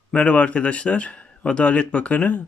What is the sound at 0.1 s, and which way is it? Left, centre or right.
Speech, left.